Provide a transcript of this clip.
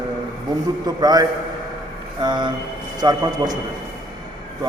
বন্ধুত্ব প্রায় 4-5 বছরের। তো।